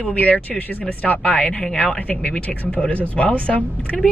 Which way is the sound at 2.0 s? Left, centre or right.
Left.